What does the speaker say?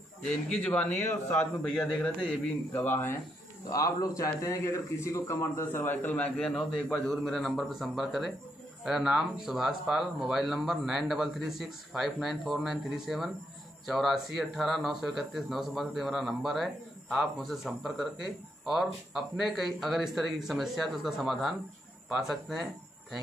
ये इनकी जुबानी है और साथ में भैया देख रहे थे, ये भी गवाह हैं। तो आप लोग चाहते हैं कि अगर किसी को कमर दर्द, सर्वाइकल माइग्रेन हो तो एक बार ज़रूर मेरे नंबर पर संपर्क करें। मेरा नाम Subhash Pal, mobile number 9336594937, 8418931962 मेरा नंबर है। आप मुझसे संपर्क करके और अपने कई अगर इस तरह की समस्या है तो उसका समाधान पा सकते हैं। Thank.